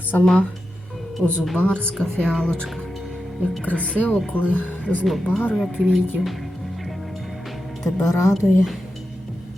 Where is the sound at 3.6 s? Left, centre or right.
Left.